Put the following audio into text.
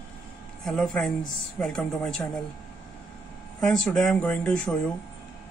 Hello friends, welcome to my channel. Friends, today I am going to show you